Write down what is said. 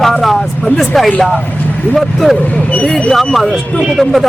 ಸರ್ಕಾರ ಸ್ಪಂದಿಸ್ತಾ ಇಲ್ಲ. ಇವತ್ತು ಇಡೀ ಗ್ರಾಮ ಅಷ್ಟು ಕುಟುಂಬದ.